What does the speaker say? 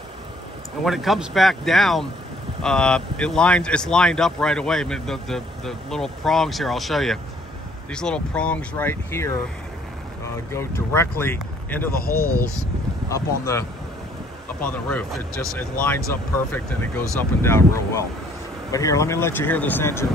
And when it comes back down, it's lined up right away. I mean, the little prongs here, I'll show you. These little prongs right here go directly into the holes up on the roof. It lines up perfect and it goes up and down real well. But here, let me let you hear this engine.